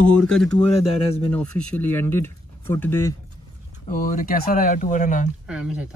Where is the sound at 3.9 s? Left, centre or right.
Left.